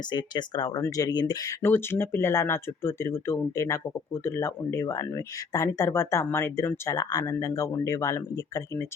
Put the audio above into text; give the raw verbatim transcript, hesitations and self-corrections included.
Save చేసుకురావడం జరిగింది. నువ్వు చిన్నపిల్లలా నా చుట్టూ తిరుగుతూ ఉంటే నాకు ఒక కూతురులా ఉండేవాడివి. దాని తర్వాత మన ఇద్దరం చాలా ఆనందంగా ఉండేవాళ్ళం. ఎక్కడికైనా.